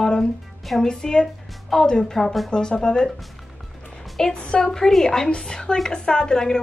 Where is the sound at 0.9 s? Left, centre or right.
Centre.